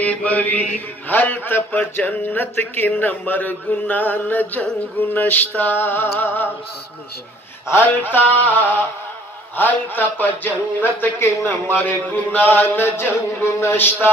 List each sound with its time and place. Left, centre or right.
0.0 s mantra: left
7.6 s mantra: left
9.6 s speech: left